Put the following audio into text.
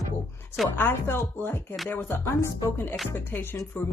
So I felt like there was an unspoken expectation for